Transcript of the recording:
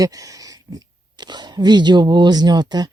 Відео було знято.